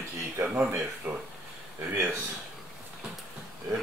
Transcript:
Экономия, что вес.